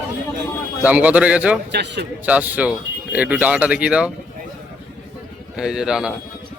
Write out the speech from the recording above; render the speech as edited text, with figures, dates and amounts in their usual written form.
দাম কত রেখেছো? 400। 400। একটু ডানাটা দেখিয়ে দাও। এই যে ডানা।